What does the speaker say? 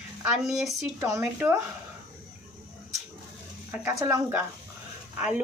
আর নিয়ে এসেছি টমেটো আর কাঁচা লঙ্কা, আলু।